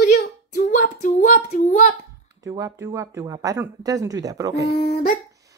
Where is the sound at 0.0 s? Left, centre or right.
Left.